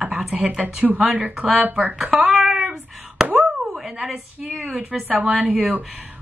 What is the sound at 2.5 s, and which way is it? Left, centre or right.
Child singing, centre.